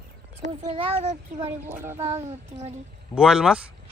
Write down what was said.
ছোটটাও ধরতে পারি, বড়টাও ধরতে পারি। বোয়াল মাছ?